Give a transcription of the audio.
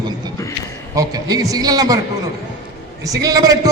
Okay, ಈಗ signal number 2 ನೋಡಿ. Signal number 2.